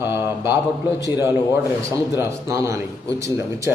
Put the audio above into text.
బాపట్లో చీరాల ఓడరేవు సముద్ర స్నానానికి వచ్చారు.